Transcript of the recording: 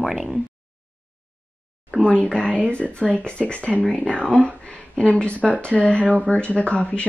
Morning. Good morning, you guys. It's like 6:10 right now, and I'm just about to head over to the coffee shop.